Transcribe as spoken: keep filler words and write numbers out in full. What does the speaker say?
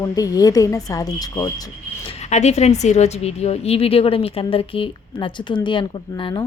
ఉండి ఏదైనా సాధించుకోవచ్చు. అది ఫ్రెండ్స్ ఈరోజు వీడియో. ఈ వీడియో కూడా మీకు అందరికీ నచ్చుతుంది అనుకుంటున్నాను.